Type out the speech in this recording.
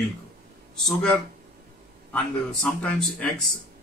Milk, sugar and sometimes eggs.